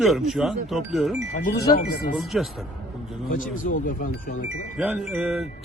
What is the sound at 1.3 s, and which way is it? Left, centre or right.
Speech, left.